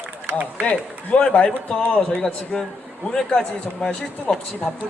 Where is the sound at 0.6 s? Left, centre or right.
Left.